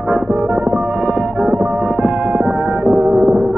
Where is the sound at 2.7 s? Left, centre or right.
Centre.